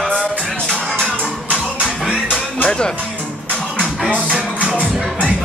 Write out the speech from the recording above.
Peter.